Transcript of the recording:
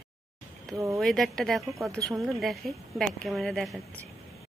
তো ওয়েদারটা দেখো কত সুন্দর, দেখে ব্যাক ক্যামেরা দেখাচ্ছি।